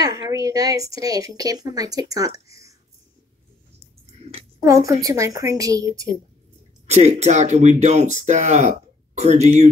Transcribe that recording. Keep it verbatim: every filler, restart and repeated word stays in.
How are you guys today? If you came from my TikTok, welcome to my cringy YouTube. TikTok and we don't stop. Cringy.